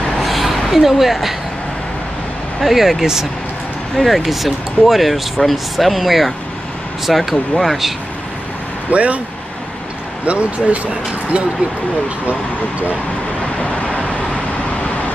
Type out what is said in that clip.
You know what? I gotta get some quarters from somewhere so I could wash. Well, the only place I know to get quarters from is